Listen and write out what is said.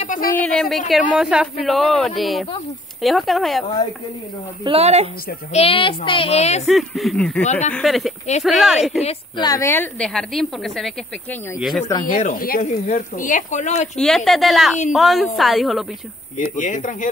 Miren, ve qué hermosas flores. Dijo que nos haya... Ay, qué lindo. Flores. Este es. Espérese. Este es clavel de jardín porque se ve que es pequeño. Y es extranjero. Y es colocho. Y este es de la onza, dijo los bichos. Y es extranjero.